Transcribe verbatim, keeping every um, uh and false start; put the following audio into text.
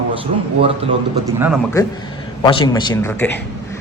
Washroom. ஓரத்தில் வந்து பார்த்திங்கன்னா நமக்கு வாஷிங் மிஷின் இருக்குது.